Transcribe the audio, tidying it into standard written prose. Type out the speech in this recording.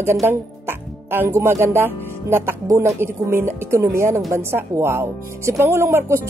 Gumaganda na takbo ng ekonomiya ng bansa. Wow! Si Pangulong Marcos.